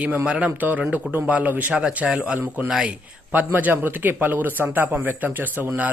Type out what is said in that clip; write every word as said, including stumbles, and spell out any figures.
ఈమె మరణంతో రెండు కుటుంబాల్లో విషాద ఛాయలు అలుముకున్నాయి. పద్మజ మృతికి పలువురు సంతాపం వ్యక్తం చేస్తూ ఉన్నారు.